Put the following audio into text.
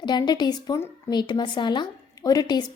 2 teaspoon meet masala, 1 teaspoon.